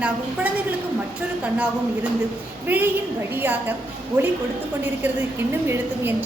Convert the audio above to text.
குழந்தைகளுக்கு மற்றொரு கண்ணாகவும் இருந்து விழியின் வழியாக ஒளி கொடுத்து கொண்டிருக்கிறது எண்ணும் எழுத்தும்.